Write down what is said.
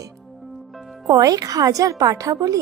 কয়েক হাজার পাঠা বলি।